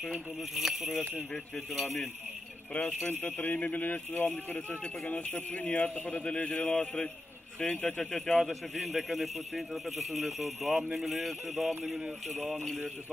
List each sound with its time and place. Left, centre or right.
0.4 s speech: centre
2.7 s speech: left
8.0 s speech: centre
8.5 s speech: centre